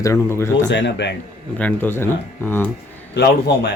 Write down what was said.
मित्रांनो, बघू शकता. तोच आहे ना ब्रँड? ब्रँड तोच आहे ना? हां. क्लाउड फॉर्म आहे.